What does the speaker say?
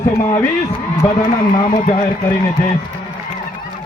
આવીશ, બધાના નામો જાહેર કરીને જઈશ.